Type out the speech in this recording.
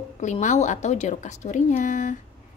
limau atau jeruk kasturinya.